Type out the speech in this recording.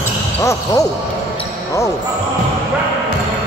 Oh.